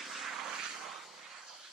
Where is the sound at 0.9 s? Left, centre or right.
Centre.